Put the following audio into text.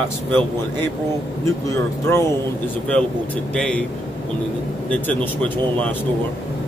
Available in April. Nuclear Throne is available today on the Nintendo Switch online store.